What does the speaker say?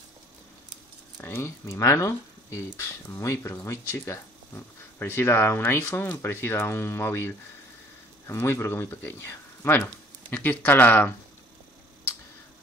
Ahí, mi mano, y muy, pero que muy chica. Parecida a un iPhone, parecida a un móvil, muy, pero que muy pequeña. Bueno, aquí está la.